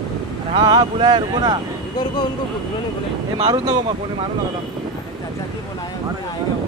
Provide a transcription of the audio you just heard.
अरे हाँ, बुलाया, रुको ना. रुको रुको, उनको बोले बोले. हे मारूच नको मग, कोणी मारू नका. चाचा जी बुलाया.